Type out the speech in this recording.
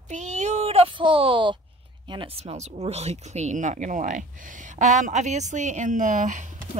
Beautiful. And it smells really clean, not gonna lie. Obviously in the